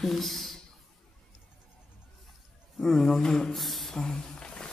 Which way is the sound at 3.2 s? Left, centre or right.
Centre.